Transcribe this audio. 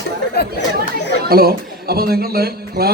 Hello, അപ്പൊ നിങ്ങളുടെ.